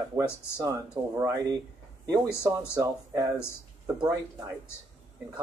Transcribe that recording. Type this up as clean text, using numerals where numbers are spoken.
West's son told Variety he always saw himself as the bright knight. In